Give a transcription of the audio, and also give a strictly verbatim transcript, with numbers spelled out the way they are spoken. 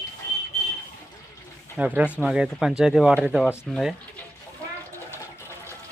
Friends, మాకైతే panchayat water అయితే వస్తుంది.